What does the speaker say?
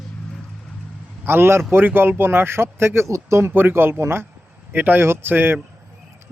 আল্লাহর পরিকল্পনা সব থেকে উত্তম পরিকল্পনা, এটাই হচ্ছে।